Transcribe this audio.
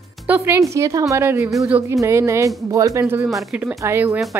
तो फ्रेंड्स ये था हमारा रिव्यू जो कि नए नए बॉल पेन अभी मार्केट में आए हुए हैं।